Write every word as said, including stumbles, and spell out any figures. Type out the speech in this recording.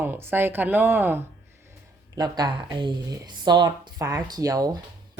ใส่คะนอ แล้วก็ไอ้ซอสฝาเขียว